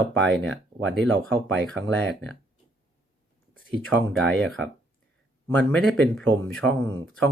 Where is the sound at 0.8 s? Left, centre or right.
Right.